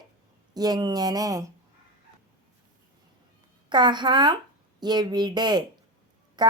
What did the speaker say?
എങ്ങനെ. കഹാം എവിടെ.